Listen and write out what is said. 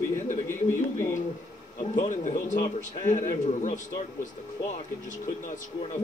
The end of the game, the only opponent the Hilltoppers had after a rough start was the clock and just could not score enough.